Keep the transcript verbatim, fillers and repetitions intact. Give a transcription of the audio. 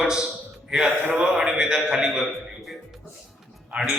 हे अथर्व आणि वेदा खाली वर खाली, ओके. आणि.